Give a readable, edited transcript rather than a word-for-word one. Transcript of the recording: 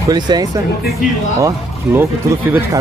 Com licença. Ó, louco, tudo fibra de carbono.